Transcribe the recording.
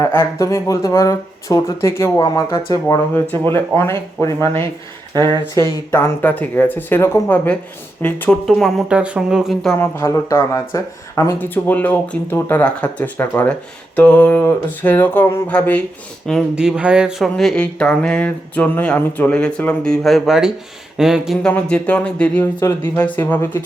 একদমই বলতে পারো ছোটো থেকে ও আমার কাছে বড় হয়েছে বলে অনেক পরিমাণে সেই টানটা থেকে গেছে। সেরকমভাবে এই ছোট্ট মামুটার সঙ্গেও কিন্তু আমার ভালো টান আছে। আমি কিছু বললে ও কিন্তু ওটা রাখার চেষ্টা করে। তো সেরকমভাবেই দিভাইয়ের সঙ্গে এই টানের জন্যই আমি চলে গেছিলাম দিভাইয়ের বাড়ি। কিন্তু আমার যেতে অনেক দেরি হয়েছিলো, দিভাই সেভাবে কিছু।